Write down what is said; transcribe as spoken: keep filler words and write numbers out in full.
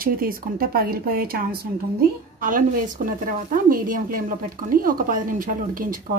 తీసుకుంటే పగిలిపోయే ఛాన్స్ ఉంటుంది. పాలను వేసుకున్న తర్వాత మీడియం ఫ్లేమ్లో పెట్టుకొని ఒక పది నిమిషాలు ఉడికించుకోవాలి.